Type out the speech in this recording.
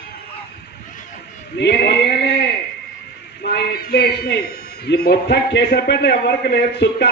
నేను వేయలే, మా ఎట్లు వేసినాయి. ఈ మొత్తం కేశంపేటలో ఎవరికి లేదు సుక్క.